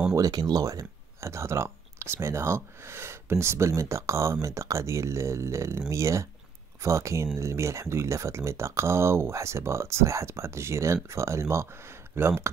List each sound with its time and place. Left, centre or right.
0.1 s speech: right